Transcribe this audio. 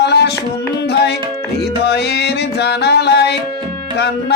সন্ধ্যায় হৃদয়ের জানালায় কান্না।